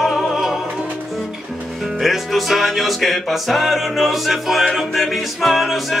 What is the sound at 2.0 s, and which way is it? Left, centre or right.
Music, centre.